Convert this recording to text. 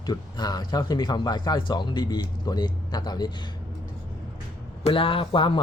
จุดเขาจะมีความไว 92 dB ตัวนี้หน้าตาแบบนี้ เวลาความ